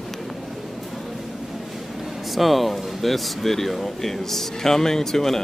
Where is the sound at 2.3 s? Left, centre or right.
Centre.